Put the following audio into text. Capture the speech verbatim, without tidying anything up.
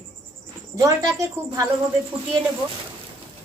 জলটাকে খুব ভালোভাবে ফুটিয়ে নেব।